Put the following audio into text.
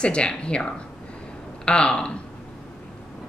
Accident here.